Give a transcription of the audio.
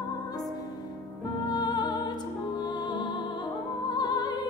But why?